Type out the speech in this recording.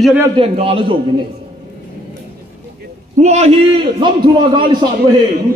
Israel ten gal ajo uvin ahi. Tua hi lam thum a gal isat u ahi,